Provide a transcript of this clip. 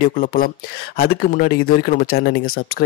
வீடியோக்குள்ளே போகலாம். அதுக்கு முன்னாடி இது வரைக்கும் நம்ம சேனலை நீங்கள் சப்ஸ்கிரைப்